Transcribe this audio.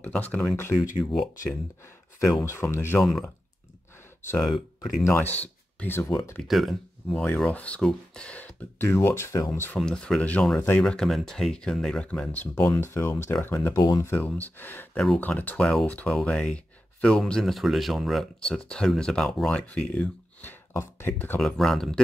But that's going to include you watching films from the genre. So pretty nice piece of work to be doing while you're off school. But do watch films from the thriller genre. They recommend Taken, they recommend some Bond films, they recommend the Bourne films. They're all kind of 12, 12A films in the thriller genre, so the tone is about right for you. I've picked a couple of random